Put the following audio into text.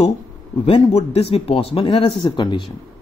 So when would this be possible in a recessive condition?